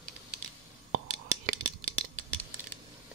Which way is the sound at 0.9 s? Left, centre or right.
Right.